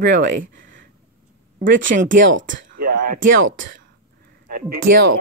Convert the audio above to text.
Really. Rich in guilt. Yeah. Guilt. Guilt.